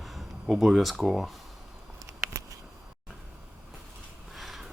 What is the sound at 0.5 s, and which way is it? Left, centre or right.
Speech, centre.